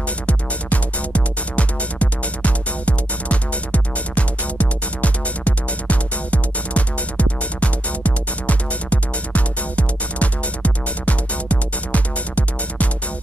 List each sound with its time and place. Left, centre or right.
0.3 s music: left